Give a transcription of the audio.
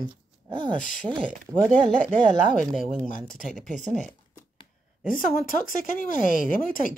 Oh, shit. Well, they're allowing their wingman to take the piss, isn't it? Isn't someone toxic anyway? They may take